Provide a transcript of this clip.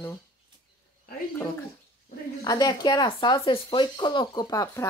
Aí deu. A daqui era a sala, vocês foi e colocou pra